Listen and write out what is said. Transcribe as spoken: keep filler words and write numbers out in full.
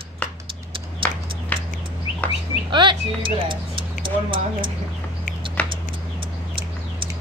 ओए। ठीक रहा है, फोन मांग रहे।